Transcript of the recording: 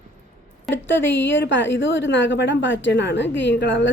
അടുത്തത് ഈ ഒരു ഇതും ഒരു നാഗപടം പാറ്റേൺ ആണ്. ഗ്രീൻ കളറിലെ.